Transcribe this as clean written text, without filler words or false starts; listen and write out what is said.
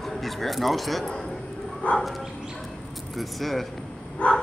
He's very, no, sit. Good sit.